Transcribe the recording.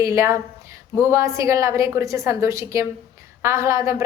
ഭൂവാസികൾ അവരെക്കുറിച്ച് സന്തോഷിക്കും, ആഹ്ലാദം.